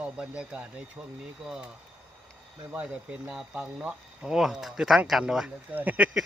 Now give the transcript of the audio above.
บรรยากาศในช่วงนี้ก็ ไม่ว่าจะเป็นนาปังเนาะ โอ้คือทั้งกันเลยวะ เหลือเกิน